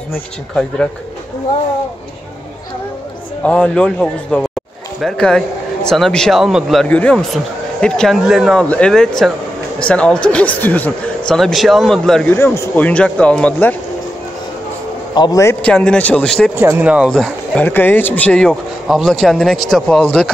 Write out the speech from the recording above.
Yüzmek için kaydırak. Aa, LOL havuz da var. Berkay, sana bir şey almadılar, görüyor musun? Hep kendilerini aldı. Evet, sen altın mı istiyorsun? Sana bir şey almadılar, görüyor musun? Oyuncak da almadılar. Abla hep kendine çalıştı, hep kendine aldı. Berkay'a hiçbir şey yok. Abla kendine kitap aldı.